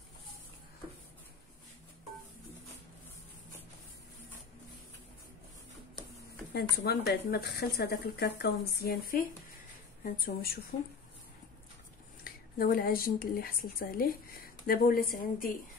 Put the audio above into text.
هانتوما من بعد ما دخلت هذاك الكاكاو مزيان فيه، هانتوما شوفوا هذا هو العجين اللي حصلت عليه. دابا ولات عندي.